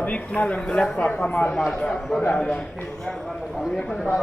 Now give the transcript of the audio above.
Büyük ihtimalle millet parka mal.